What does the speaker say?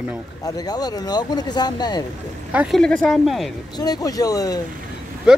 A regalare no, quello che si merita. A quello che si merita. Sono i congelati.